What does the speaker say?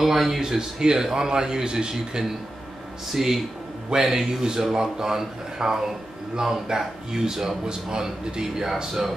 Online users, here, online users, you can see when a user logged on and how long that user was on the DVR. So